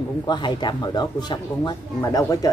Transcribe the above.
Cũng có 200 hồi đó cô sống cũng hết mà đâu có cho.